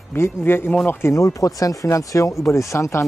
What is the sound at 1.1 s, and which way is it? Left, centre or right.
Speech, left.